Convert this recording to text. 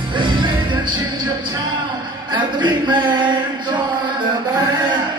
They made a change of town, and the big man joined the band.